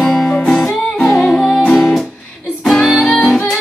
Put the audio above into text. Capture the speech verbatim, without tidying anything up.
Say, it's part of